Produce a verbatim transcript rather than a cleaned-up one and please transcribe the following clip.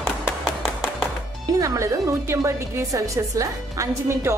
ഇനി നമ്മളിത് നൂറ്റി അമ്പത് ഡിഗ്രി സെൽഷ്യസിൽ അഞ്ച് മിനിറ്റ്.